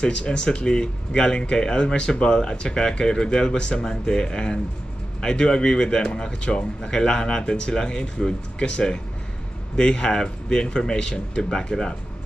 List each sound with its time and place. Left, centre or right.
0.0 s speech: left